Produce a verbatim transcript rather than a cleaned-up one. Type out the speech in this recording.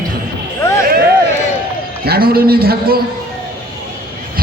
কেন ঋণী থাকবো?